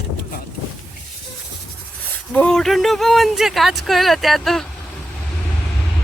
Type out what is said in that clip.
બહુ ઠંડો પવન છે, કાચ ખોલ્યો ત્યાં તો.